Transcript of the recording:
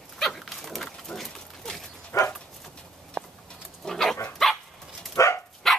(no speech)